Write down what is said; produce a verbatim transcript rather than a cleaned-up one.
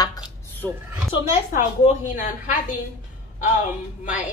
Soup. So next I'll go in and add in um my.